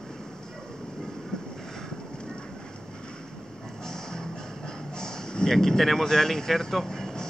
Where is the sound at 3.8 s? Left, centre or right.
Centre.